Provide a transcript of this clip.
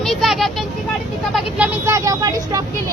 मी जाग्यावर त्यांची गाडी तिथं बघितलं, मी जाग्यावर गाडी स्टॉप केली.